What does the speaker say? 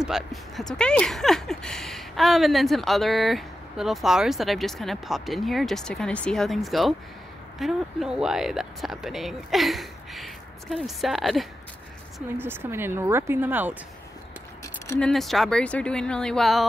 But that's okay. And then some other little flowers that I've just kind of popped in here just to kind of see how things go. I don't know why that's happening. It's kind of sad. Something's just coming in and ripping them out. And then the strawberries are doing really well.